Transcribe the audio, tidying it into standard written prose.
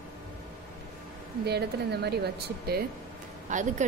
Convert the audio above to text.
இந்த இடத்துல இந்த மாதிரி வச்சுட்டு அதுக்கு.